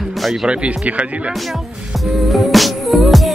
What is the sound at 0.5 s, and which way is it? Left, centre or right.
Speech, right.